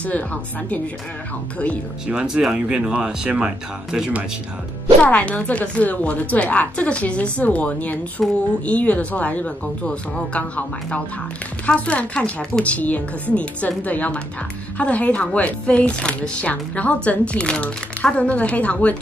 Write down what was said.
吃好像3片就觉得好像可以了。喜欢吃洋芋片的话，先买它，再去买其他的。再来呢，这个是我的最爱，这个其实是我年初1月的时候来日本工作的时候刚好买到它。它虽然看起来不起眼，可是你真的要买它。它的黑糖味非常的香，然后整体呢，它的那个黑糖味。